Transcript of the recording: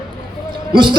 नुसतं.